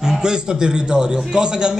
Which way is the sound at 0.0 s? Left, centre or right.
Centre.